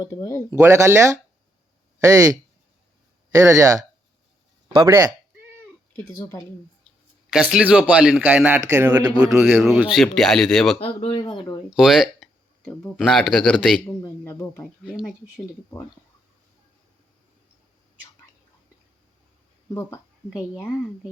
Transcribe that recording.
गोळ्या खाल्ल्या? ए ए राजा बाबड्या. किती झोप आली. कसली झोप आली न काय नाटक? शेपटी आली होती हे बघ. बघ, डोळे बघा डोळे. होय. तो भोपा. नाटकं करते. बुंगनला भोप आली माझी सुंदरी पोर. झोप आली. भोपा गैया.